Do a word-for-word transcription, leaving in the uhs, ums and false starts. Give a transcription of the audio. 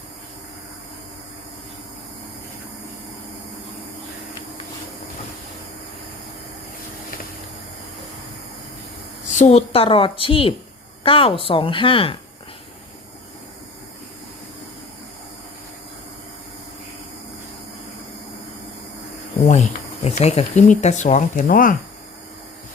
สูตรตลอดชีพ เก้าสองห้า โอ้ย ไปใส่ก็คือมีแต่สองแถเนาะ